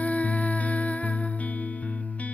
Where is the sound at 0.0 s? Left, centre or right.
Left.